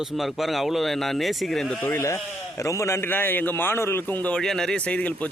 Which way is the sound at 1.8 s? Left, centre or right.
Left.